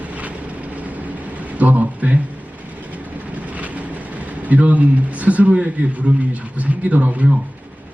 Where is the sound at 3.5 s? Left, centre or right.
Right.